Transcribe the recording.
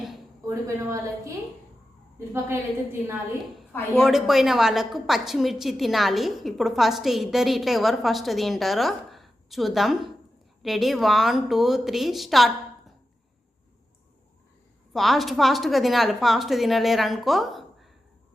ఓడిపోయిన వాళ్ళకి మిరపకాయలు అయితే తినాలి. ఓడిపోయిన వాళ్ళకు పచ్చిమిర్చి తినాలి. ఇప్పుడు ఫస్ట్ ఇద్దరు ఇట్లా ఎవరు ఫస్ట్ తింటారో చూద్దాం. Ready, 1 2 3 start. Fast ఫాస్ట్గా తినాలి. ఫాస్ట్ తినలేరు అనుకో.